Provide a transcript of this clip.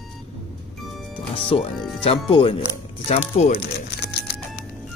Kita masuk je, kita campur je, kita campur je.